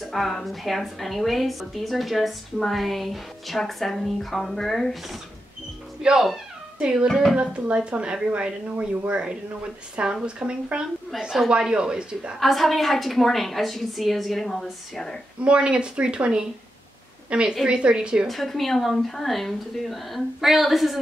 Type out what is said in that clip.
Pants anyways. These are just my Chuck 70 Converse. Yo! So you literally left the lights on everywhere. I didn't know where you were. I didn't know where the sound was coming from. So why do you always do that? I was having a hectic morning. As you can see, I was getting all this together. Morning, it's 3:20. I mean, it's 3:32. It took me a long time to do that. Mariella, this isn't